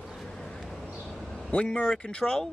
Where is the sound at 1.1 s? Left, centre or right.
Centre.